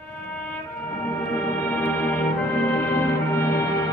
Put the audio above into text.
(no speech)